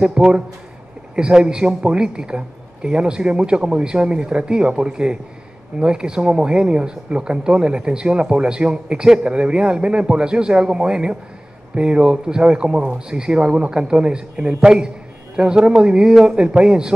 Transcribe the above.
Por esa división política, que ya no sirve mucho como división administrativa, porque no es que son homogéneos los cantones, la extensión, la población, etcétera. Deberían al menos en población ser algo homogéneo, pero tú sabes cómo se hicieron algunos cantones en el país. Entonces nosotros hemos dividido el país en